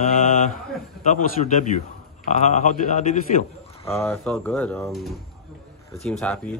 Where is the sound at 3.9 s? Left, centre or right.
Centre.